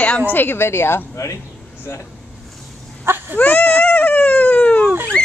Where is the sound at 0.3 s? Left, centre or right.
Left.